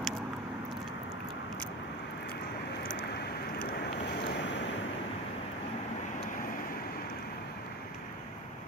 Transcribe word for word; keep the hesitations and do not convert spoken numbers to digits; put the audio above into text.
(no speech)